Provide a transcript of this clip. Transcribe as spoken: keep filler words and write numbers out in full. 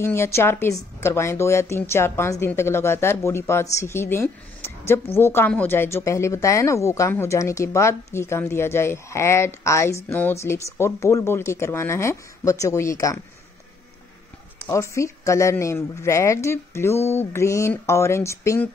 या चार पेज करवाएं, दो या तीन चार पाँच दिन तक लगातार बॉडी पार्ट्स ही दें। जब वो काम हो जाए जो पहले बताया ना, वो काम हो जाने के बाद ये काम दिया जाए। Head, eyes, nose, lips और बोल बोल के करवाना है बच्चों को ये काम। और फिर colour name red, blue, green, orange, pink।